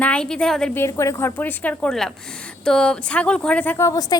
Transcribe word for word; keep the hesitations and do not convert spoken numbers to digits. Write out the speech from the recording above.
নাই বিধায় ওদের বের করে ঘর পরিষ্কার করলাম। তো ছাগল ঘরে থাকা অবস্থায়।